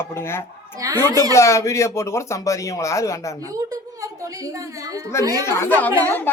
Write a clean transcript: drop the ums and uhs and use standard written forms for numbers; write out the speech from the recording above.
சாப்பிடுங்க. யூடியூப்ல வீடியோ போட்டு கூட சம்பாதிங்க. உங்களை யாரு வேண்டாங்க. யூடியூப்பும் ஒரு தொழில் தானே. இல்ல, நீங்க அது அவங்களும்.